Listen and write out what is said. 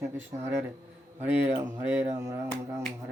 Krishna Hare Hare, Hare Ram Hare Ram Ram Ram Hare.